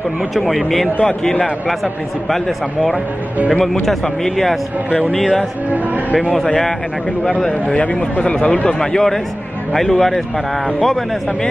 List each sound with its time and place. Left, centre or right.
0.3 s speech: centre
1.0 s a man's voice: centre
6.3 s a man's voice: centre